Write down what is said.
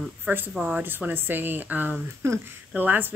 First of all, I just want to say the last